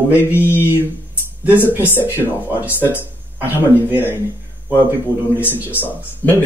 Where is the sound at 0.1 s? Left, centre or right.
Left.